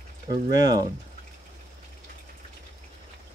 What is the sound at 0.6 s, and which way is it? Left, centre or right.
Speech, centre.